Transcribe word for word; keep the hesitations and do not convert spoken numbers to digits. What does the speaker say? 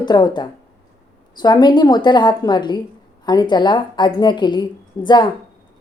कुत्रा होता. स्वामींनी मोत्याला हाक मारली आणि त्याला आज्ञा केली, जा.